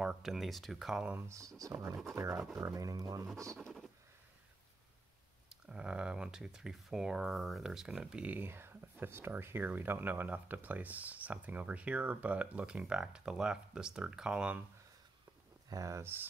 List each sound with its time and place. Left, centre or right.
0.0 s speech: centre
1.6 s speech: right
5.5 s speech: centre
8.3 s speech: right; by 14.6 s centre
15.7 s speech: right
16.0 s speech: right